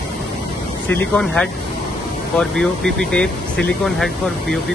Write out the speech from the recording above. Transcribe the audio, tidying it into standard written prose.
Silicone head for BOPP tape, silicone head for BOPP.